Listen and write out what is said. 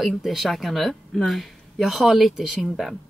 Inte käka nu. Nej. Jag har lite i kindben.